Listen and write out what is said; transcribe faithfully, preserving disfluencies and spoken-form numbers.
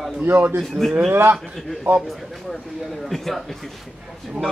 Yo, this lock up.